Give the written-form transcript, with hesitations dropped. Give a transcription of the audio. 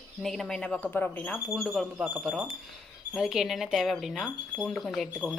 இன்றைக்கி நம்ம என்ன பார்க்க போகிறோம் அப்படின்னா பூண்டு குழம்பு பார்க்க போகிறோம். அதுக்கு என்னென்ன தேவை அப்படின்னா பூண்டு கொஞ்சம் எடுத்துக்கோங்க.